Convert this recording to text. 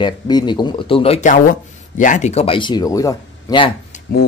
Đẹp, pin thì cũng tương đối trâu á, giá thì có 7,5 triệu thôi nha. Mua.